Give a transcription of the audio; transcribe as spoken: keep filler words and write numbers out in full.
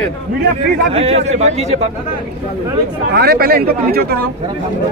Media please आप नीचे बाकी। अरे पहले इनको नीचे उतारो।